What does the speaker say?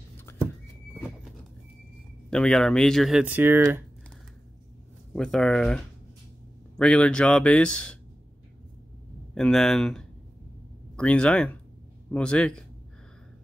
Then we got our major hits here with our regular jaw base, and then green Zion mosaic.